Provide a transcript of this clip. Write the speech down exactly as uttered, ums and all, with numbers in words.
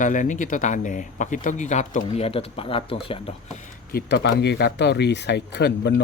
Dalam ni kita tanam. Pas kita pergi gantung, dia ada tempat gantung siap dah. Kita panggil kata recycle benda.